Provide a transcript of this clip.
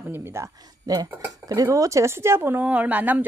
화분입니다. 네. 그래도 제가 수제화분은 얼마 안 남은.